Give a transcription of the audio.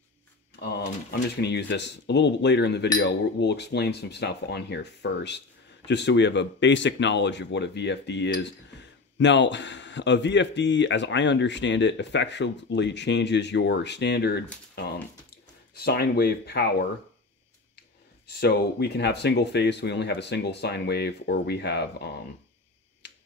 I'm just going to use this a little later in the video. We'll explain some stuff on here first, just so we have a basic knowledge of what a VFD is. Now, a VFD, as I understand it, effectively changes your standard sine wave power. So we can have single phase, so we only have a single sine wave, or we have